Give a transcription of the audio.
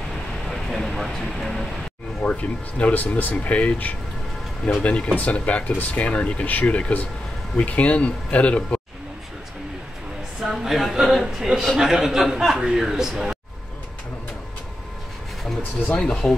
Canon Mark II camera. Or if you notice a missing page, then you can send it back to the scanner and he can shoot it, because we can edit a book. I'm sure it's going to be a thrill. Some documentation. I haven't done it in 3 years, so I don't know. It's designed to hold.